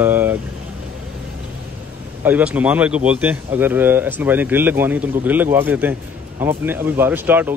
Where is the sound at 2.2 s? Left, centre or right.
Centre.